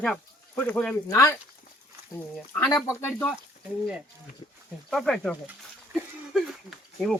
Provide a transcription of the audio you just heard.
ખોટું ખોટું. ના, આને પકડ તો. પકડ તો એવું.